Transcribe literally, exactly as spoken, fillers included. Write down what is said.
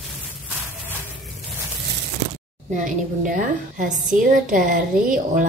Nah, ini Bunda hasil dari olahan.